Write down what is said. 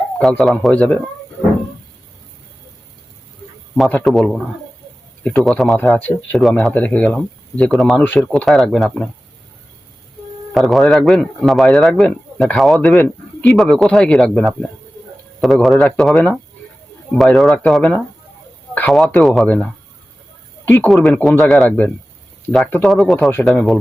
কাল চালান হয়ে যাবে। মাথা একটু বলবো না, একটু কথা মাথায় আছে, সেটু আমি হাতে রেখে গেলাম। যে কোনো মানুষের কোথায় রাখবেন আপনি? তার ঘরে রাখবেন না বাইরে রাখবেন না খাওয়া দেবেন, কিভাবে কোথায় কি রাখবেন আপনি? তবে ঘরে রাখতে হবে না, বাইরেও রাখতে হবে না, খাওয়াতেও হবে না। কি করবেন, কোন জায়গায় রাখবেন? রাখতে তো হবে কোথাও, সেটা আমি বলবো।